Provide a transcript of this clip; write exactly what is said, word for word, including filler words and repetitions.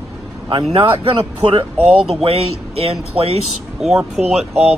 I'm not gonna put it all the way in place or pull it all